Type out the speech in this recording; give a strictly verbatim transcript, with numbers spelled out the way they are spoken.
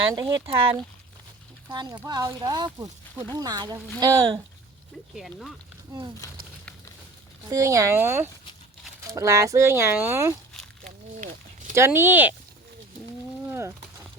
านแต่เฮ็ดทาน ทานกับพ่อเอาอยู่ดอกฝุ่นฝุ่นทั้งหนาจ้ะฝุ่น เออ มันเขียนเนาะ อืม ซื้อหยังบักลาซื้อหยัง จอนนี่ จอนนี่เออ